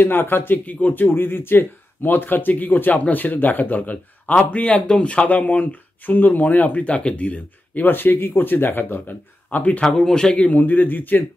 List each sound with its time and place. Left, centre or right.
0.0 s speech: left
0.7 s speech: left
9.8 s a man's voice: centre
10.5 s speech: left